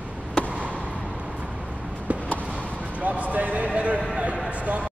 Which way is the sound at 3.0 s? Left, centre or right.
Right.